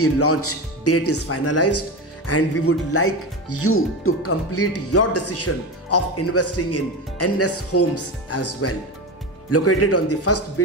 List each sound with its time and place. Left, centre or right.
0.0 s speech: left